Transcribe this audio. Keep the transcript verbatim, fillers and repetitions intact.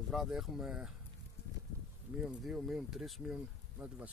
Το βράδυ έχουμε μείον δύο, μείον τρία, μείον... Να τη.